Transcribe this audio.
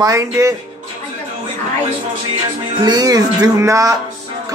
Mind it. Please do not.